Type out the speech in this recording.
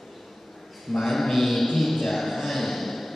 หมายมีที่จะให้